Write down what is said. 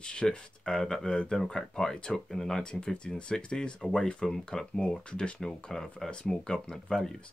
Shift that the Democratic Party took in the 1950s and 60s away from kind of more traditional kind of small government values.